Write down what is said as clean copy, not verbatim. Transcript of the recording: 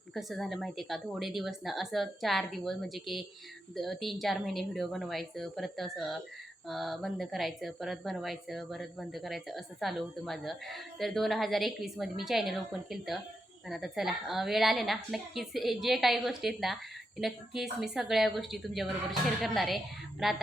कसं झालं माहिती आहे का, थोडे दिवस ना असं 4 दिवस म्हणजे की 3-4 महिने व्हिडिओ बनवायचं, परत असं बंद करायचं, परत बनवायचं, परत बंद करायचं, असं चालू होतं माझं. तर 2021मध्ये मी चॅनल ओपन केलं होतं. पण आता चला, वेळ आले ना, नक्कीच जे काही गोष्टी आहेत ना, नक्कीच मी सगळ्या गोष्टी तुमच्याबरोबर शेअर करणार आहे. पण आता.